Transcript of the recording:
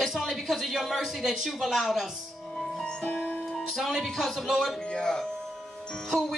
It's only because of your mercy that you've allowed us. It's only because of, Lord, who we